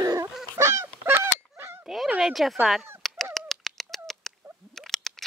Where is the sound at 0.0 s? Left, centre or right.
Right.